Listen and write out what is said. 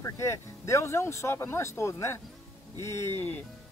Porque Deus é um só para nós todos, né? E